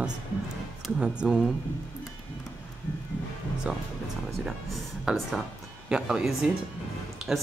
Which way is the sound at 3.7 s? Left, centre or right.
Centre.